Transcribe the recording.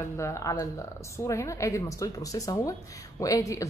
على الصورة هنا، ادي ال mastoid process اهو، وادي.